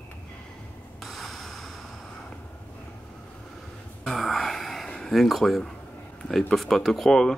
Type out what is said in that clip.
Ah, incroyable. Ils peuvent pas te croire. Hein.